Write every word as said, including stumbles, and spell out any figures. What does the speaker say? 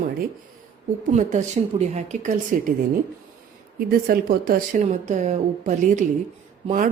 ಮಾಡಿ ಉಪ್ಪು ಮತ್ತು ಅರಿಶಿನ ಪುಡಿ ಹಾಕಿ ಕಲಸಿ ಇಟ್ಟಿದ್ದೀನಿ. ಇದು ಸ್ವಲ್ಪ ಹೊತ್ತು ಅರಿಶಿನ ಮತ್ತು ಉಪ್ಪಲ್ಲಿ ಇರಲಿ. ಮಾಡು.